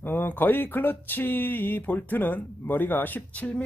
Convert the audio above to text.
거의 클러치 이 볼트는 머리가 17mm.